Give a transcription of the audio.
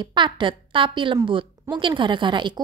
Padet tapi lembut. Mungkin gara-gara iku.